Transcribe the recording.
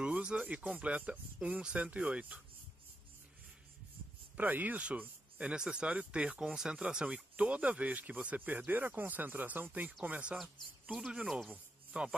Cruza e completa 108. Para isso, é necessário ter concentração. E toda vez que você perder a concentração, tem que começar tudo de novo. Então, a